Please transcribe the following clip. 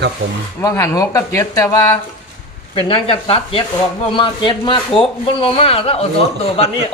ครับผม ว่างหัน6กับ7แต่ว่า เป็นหยังจะตัด7ออกบ่มา7มา6มันบ่มาแล้วเอาสองตัวบัดนี้